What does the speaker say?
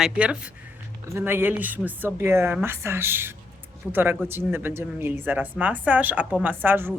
Najpierw wynajęliśmy sobie masaż. Półtora godziny będziemy mieli zaraz masaż, a po masażu